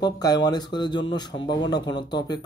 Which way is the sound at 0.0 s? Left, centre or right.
Centre.